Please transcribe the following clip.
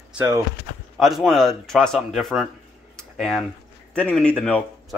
So I just want to try something different and didn't even need the milk.